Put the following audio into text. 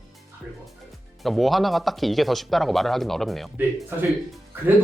다를 것 같아요. 그러니까 뭐 하나가 딱히 이게 더 쉽다라고 말을 하긴 어렵네요. 네, 사실 그래도.